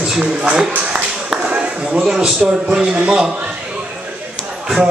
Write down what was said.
Here tonight, and we're going to start bringing them up.